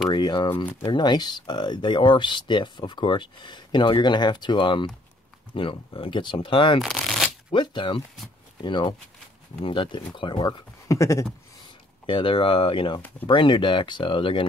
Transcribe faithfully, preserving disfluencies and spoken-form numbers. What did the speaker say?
Um, they're nice. Uh, they are stiff, of course. You know, you're gonna have to, um, you know, uh, get some time with them. You know, that didn't quite work. Yeah, they're, uh, you know, brand new deck, so they're gonna